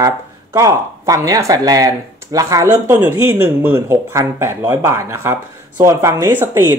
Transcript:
ครับ ก็ฝั่งเนี้ย Flatland ราคาเริ่มต้นอยู่ที่ 16,800 บาทนะครับ ส่วนฝั่งนี้ Street